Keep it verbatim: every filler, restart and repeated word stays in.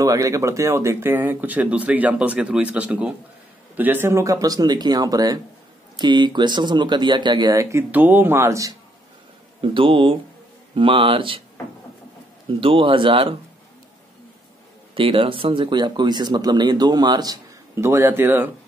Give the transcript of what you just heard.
लोग आगे लेकर बढ़ते हैं और देखते हैं कुछ दूसरे एग्जाम्पल्स के थ्रू इस प्रश्न को। तो जैसे हम लोग का प्रश्न देखिए यहाँ पर है कि क्वेश्चन हम लोग का दिया क्या गया है कि दो मार्च दो मार्च दो हजार तेरह, सन से कोई आपको विशेष मतलब नहीं है, दो मार्च दो हजार तेरह।